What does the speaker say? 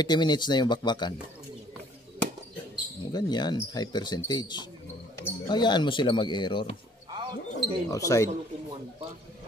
30 minutes na yung bakbakan. Ganyan, high percentage. Hayaan mo sila mag-error. Outside.